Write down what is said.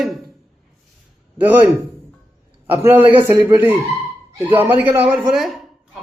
দেখুন, আপনার লাগে সেলিব্রিটি, কিন্তু আমার এখানে আবার পরে।